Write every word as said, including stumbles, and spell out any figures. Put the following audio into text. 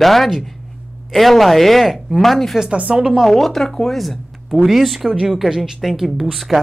Ela é manifestação de uma outra coisa. Por isso que eu digo que a gente tem que buscar.